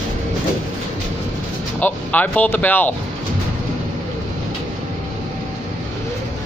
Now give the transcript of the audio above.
Oh, I pulled the bell.